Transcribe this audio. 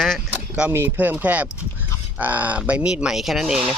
ก็มีเพิ่มแค่ ใบมีดใหม่แค่นั้นเองนะ